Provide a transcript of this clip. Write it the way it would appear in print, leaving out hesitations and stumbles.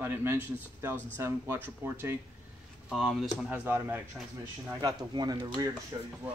I didn't mention, it's 2007 Quattroporte. This one has the automatic transmission. I got the one in the rear to show you as well.